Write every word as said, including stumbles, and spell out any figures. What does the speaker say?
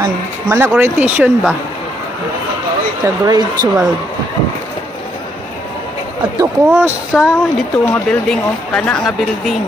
Manag orientation ba? Sa grade twelve. Ato ko sa dito nga building oh, kana nga building.